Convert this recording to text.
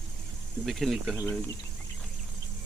দেখে নিতে হবে আর কি।